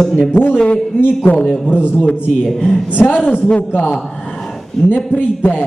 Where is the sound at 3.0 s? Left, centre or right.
Left.